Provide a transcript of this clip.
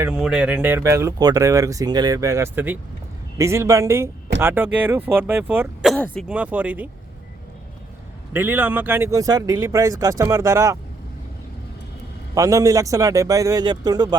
రెండు ఎయిర్ బ్యాగులు, కో డ్రైవర్కు single air bag వస్తుంది. డీజిల్ బండి, auto gear, 4x4, sigma 4. ఇది ఢిల్లీలో అమ్మకానికి ఉంది sir. Delhi price, customer ధర 19,75,000 చెప్తుండు.